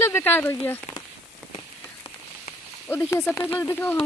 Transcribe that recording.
बेकार हो गया। वो देखिए सफ़ेद लोग दिख रहा।